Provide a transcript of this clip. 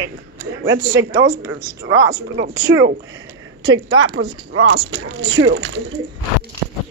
We have to take those persons to the hospital too. Take that person to the hospital too.